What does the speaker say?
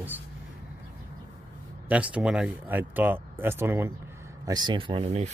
That's the one I thought, that's the only one I seen from underneath.